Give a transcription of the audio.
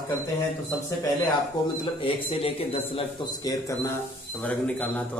करते हैं। तो सबसे पहले आपको मतलब 1 से लेके 10 लाख तो स्क्वायर करना, वर्ग निकालना तो।